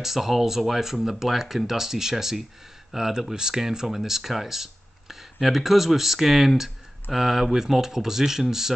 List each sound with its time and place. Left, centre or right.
0.0 s speech: centre